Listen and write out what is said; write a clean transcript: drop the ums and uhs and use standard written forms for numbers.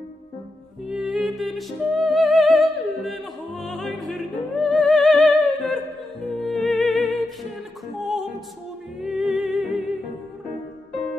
In den stillen Hain hernieder, Liebchen, komm zu mir.